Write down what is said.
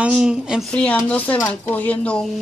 Van enfriándose, van cogiendo un